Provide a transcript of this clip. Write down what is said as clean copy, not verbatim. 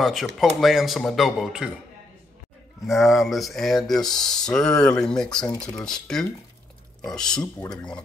Chipotle and some adobo too. Now let's add this surly mix into the stew, or soup, whatever you want to